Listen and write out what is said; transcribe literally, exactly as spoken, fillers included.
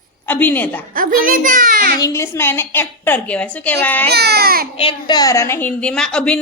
અભિનેતા. અભિનેતા. અને ઇંગ્લિશમાં એને એક્ટર કહેવાય. શું કહેવાય? એક્ટર. અને હિન્દીમાં અભિનેતા.